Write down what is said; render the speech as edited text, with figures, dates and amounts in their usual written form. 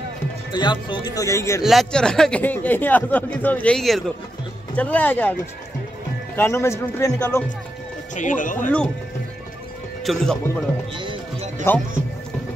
तो यार सोगी तो यही घेर लेक्चर है कहीं कहीं आप सोगी तो यही घेर दो। चल रहा है क्या कुछ? कानों में से टुनटुनियाँ निकालो। अच्छा ये उल्लू चुल्लू तो बहुत बड़ा दिखाओ।